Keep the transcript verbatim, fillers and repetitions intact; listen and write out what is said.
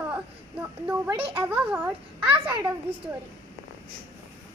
No, nobody ever heard our side of the story.